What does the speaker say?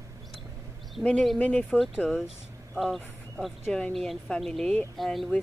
Many, many photos of Jeremy and family, and with